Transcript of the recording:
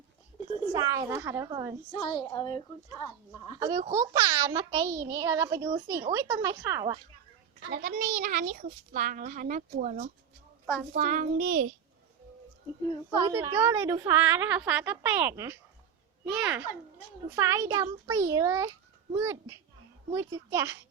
ใช่นะคะทุกคน ใช่เอาไปคุกถ่านมา เอาไปคุกฐานมาไกลนี้เราไปดูสิ่งอุ้ยต้นไม้ขาวอะแล้วก็นี่นะคะ นี่คือฟางนะคะน่ากลัวเนาะฟางดิ เฮ้ยสุดยอดเลยดูฟ้านะคะ ฟ้าก็แปลกนะ เนี่ยดูฟ้าดิดำปีเลย มืด มืดจิจ้ะ